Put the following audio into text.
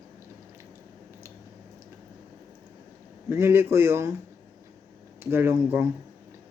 Binili ko yung galunggong.